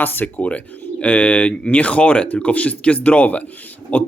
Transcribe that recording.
Rasy kury. Nie chore, tylko wszystkie zdrowe.